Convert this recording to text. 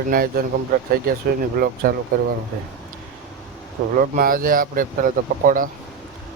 નાહી ધોઈને કમ્પ્લીટ થઈ ગયા છે ને બ્લોગ ચાલુ કરવાનો છે. તો બ્લોગમાં આજે આપણે પહેલાં તો પકોડા.